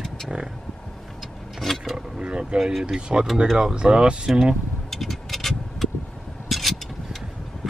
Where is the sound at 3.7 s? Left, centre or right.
Right.